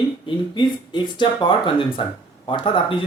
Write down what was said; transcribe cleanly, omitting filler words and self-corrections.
Increase extra power consumption, অর্থাৎ আপনি যদি